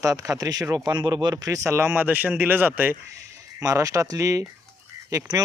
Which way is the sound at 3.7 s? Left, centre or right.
Right.